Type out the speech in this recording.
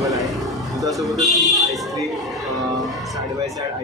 आहे. दुधासोबतच तुम्ही ice cream side by side.